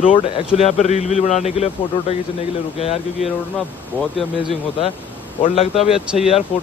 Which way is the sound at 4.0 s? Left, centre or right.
Centre.